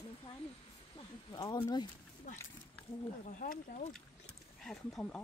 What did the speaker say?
មានផ្លែនេះល្អនើយ អូ ក្រហមទៅ ផ្លែធំធំល្អ។